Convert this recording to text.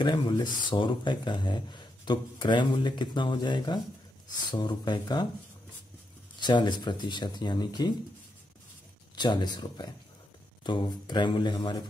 क्रय मूल्य 100 रुपए का है तो क्रय मूल्य कितना हो जाएगा, 100 रुपए का 40% यानी कि 40 रुपए। तो क्रय मूल्य हमारे